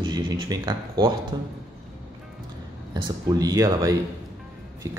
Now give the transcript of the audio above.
A gente vem cá, corta essa polia, ela vai ficar.